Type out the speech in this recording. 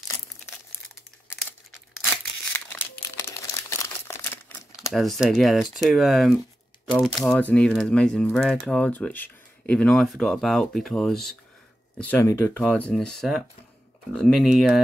As I said, yeah, there's two gold cards and even there's amazing rare cards, which even I forgot about because there's so many good cards in this set. The mini